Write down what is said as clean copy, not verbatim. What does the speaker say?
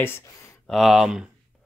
Nice.